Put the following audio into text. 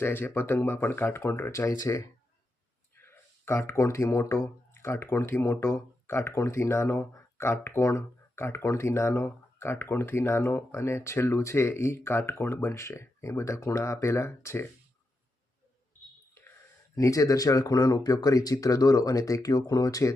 છે. પતંગમાં પણ કાટકોણ રચાય છે. કાટકોણથી મોટો, કાટકોણથી મોટો, કાટકોણથી નાનો, કાટકોણ, કાટકોણથી નાનો, કાટકોણથી નાનો અને છેલ્લું છે એ કાટકોણ બનશે. એ બધા ખૂણા આપેલા છે. નીચે દર્શાવેલ ખૂણાનો ઉપયોગ કરી ચિત્ર દોરો અને તે કયો ખૂણો છે.